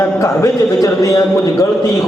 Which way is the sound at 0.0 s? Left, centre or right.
Left.